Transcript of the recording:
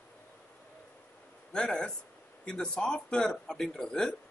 வேற இந்த சாஃப்ட்வேர் அப்படின்றது.